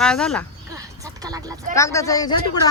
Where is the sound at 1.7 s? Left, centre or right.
Centre.